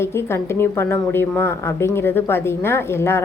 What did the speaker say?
Continue பண்ண முடியுமா அப்படிங்கிறது பார்த்திங்கன்னா எல்லா.